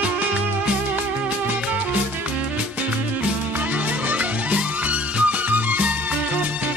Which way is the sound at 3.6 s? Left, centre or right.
Right.